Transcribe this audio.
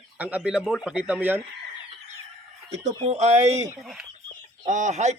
Ang available, pakita mo yan. Ito po ay high